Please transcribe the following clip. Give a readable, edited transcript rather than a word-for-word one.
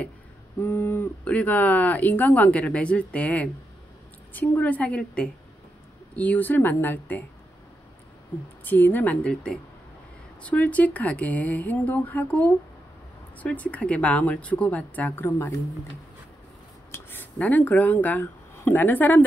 우리가 인간관계를 맺을 때, 친구를 사귈 때, 이웃을 만날 때, 지인을 만들 때 솔직하게 행동하고 솔직하게 마음을 주고받자, 그런 말이 있는데 나는 그러한가? 나는 사람들